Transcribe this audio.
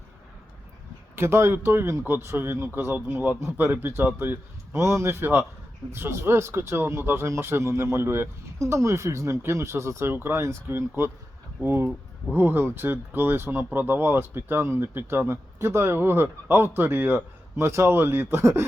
Кидаю той VIN-код, що він указав, думаю, ладно, перепечатаю. Воно ніфіга. Щось вискочило, ну навіть машину не малює. Ну, думаю, фіг з ним, кину ще за цей український VIN-код у Google, чи колись вона продавалась, підтягне, не підтягне. Кидаю в Google, Авторія, начало літа.